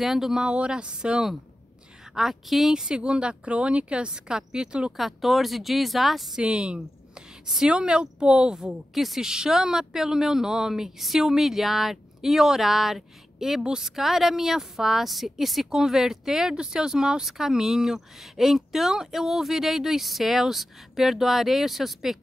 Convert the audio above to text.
Fazendo uma oração. Aqui em 2 Crônicas, capítulo 14, diz assim: Se o meu povo, que se chama pelo meu nome, se humilhar e orar e buscar a minha face e se converter dos seus maus caminhos, então eu ouvirei dos céus, perdoarei os seus pecados.